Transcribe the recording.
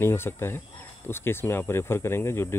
नहीं हो सकता है, तो उस केस में आप रेफ़र करेंगे जो।